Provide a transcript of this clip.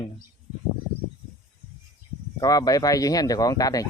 ก็ว่าใบไผ่อยู่เฮียนเจ้าของตัดให้